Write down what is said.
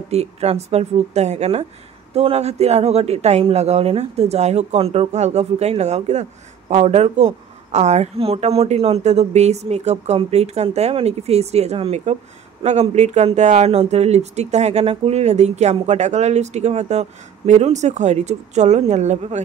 ᱠᱟᱹᱴᱤᱡ transfer proof ᱛᱟᱦᱮᱸ ᱠᱟᱱᱟ, ᱛᱚ ᱚᱱᱟ ᱠᱷᱟᱹᱛᱤᱨ ᱟᱨᱦᱚᱸ ᱠᱟᱹᱴᱤᱡ ᱴᱟᱭᱤᱢ ᱞᱟᱜᱟᱣ ᱞᱮᱱᱟ᱾ ᱛᱚ ᱡᱟᱭᱦᱳᱠ, ᱠᱚᱱᱴᱳᱨ ᱠᱚ ᱦᱟᱞᱠᱟ ᱯᱷᱩᱞᱠᱟᱧ ᱞᱟᱜᱟᱣ ᱠᱮᱫᱟ, ᱯᱟᱣᱰᱟᱨ ᱠᱚ, ᱟᱨ ᱢᱚᱴᱟᱢᱩᱴᱤ ᱱᱚᱱᱛᱮ ᱫᱚ ᱵᱮᱥ ᱢᱮᱠᱟᱯ ᱠᱚᱢᱯᱞᱤᱴ ᱠᱟᱱ ᱛᱟᱭᱟ, ᱢᱟᱱᱮ ᱠᱤ ᱯᱷᱮᱥ ᱨᱮᱭᱟᱜ ᱡᱟᱦᱟᱸ ᱢᱮᱠᱟᱯ ᱚᱱᱟ ᱠᱚᱢᱯᱞᱤᱴ ᱠᱟᱱ ᱛᱟᱭᱟ᱾ ᱟᱨ ᱱᱚᱱᱛᱮ ᱨᱮ ᱞᱤᱯᱥᱴᱤᱠ ᱛᱟᱦᱮᱸ ᱠᱟᱱᱟ, ᱠᱩᱞᱤ ᱞᱮᱫᱮᱧ ᱠᱤ ᱟᱢ ᱚᱠᱟᱴᱟᱜ ᱠᱟᱞᱟᱨ ᱞᱤᱯᱥᱴᱤᱠ ᱮᱢ ᱦᱟᱛᱟᱣᱟ, ᱢᱮᱨᱩᱱ ᱥᱮ ᱠᱷᱚᱭᱨᱤ? ᱪᱚᱞᱚ ᱧᱮᱞ ᱞᱮᱯᱮ᱾